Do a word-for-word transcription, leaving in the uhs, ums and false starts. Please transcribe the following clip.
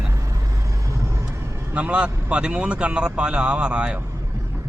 നമ്മളാ പതിമൂന്ന് കണ്ണറ പാലം ആവാറായോ?